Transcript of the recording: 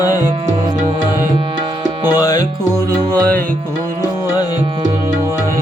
Waheguru Waheguru Waheguru Waheguru.